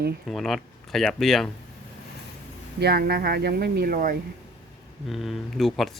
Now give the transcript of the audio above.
หัวน็อตขยับหรือยัง ยังนะคะ ยังไม่มีรอย ดูพอร์ต